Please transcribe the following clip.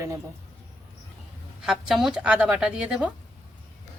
নেব। হাফ চামচ আদা বাটা দিয়ে দেব।